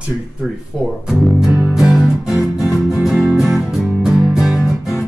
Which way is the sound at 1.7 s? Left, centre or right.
Centre.